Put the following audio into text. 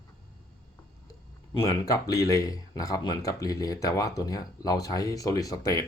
เหมือนกับรีเลย์นะครับ เหมือนกับรีเลย์แต่ว่าตัวนี้เราใช้ solid state.